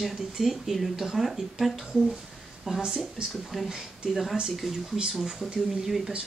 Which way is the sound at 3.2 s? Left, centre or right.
Right.